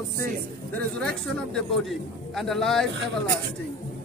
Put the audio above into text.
Sins, the resurrection of the body, and the life everlasting.